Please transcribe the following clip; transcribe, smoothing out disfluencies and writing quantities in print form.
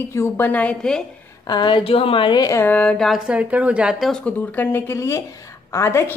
Cube बनाए थे जो हमारे डार्क सर्कल हो जाते हैं उसको दूर करने के लिए। आधा।